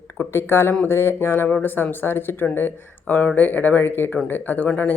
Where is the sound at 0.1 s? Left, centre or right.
Left.